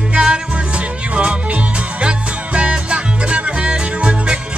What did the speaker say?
Got it worse than you or me. Got so bad luck I never had even one pick.